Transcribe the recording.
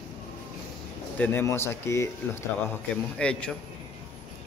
Tenemos aquí los trabajos que hemos hecho.